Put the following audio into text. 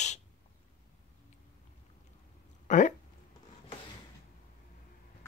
Right?